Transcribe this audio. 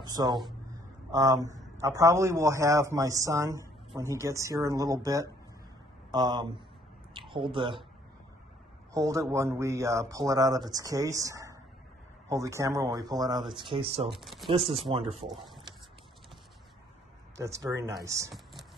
So I probably will have my son, when he gets here in a little bit, hold it when we pull it out of its case. Hold the camera when we pull it out of its case. So this is wonderful. That's very nice.